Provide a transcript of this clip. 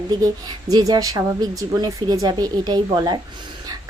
একদিকে যে যার স্বাভাবিক জীবনে ফিরে যাবে, এটাই বলার।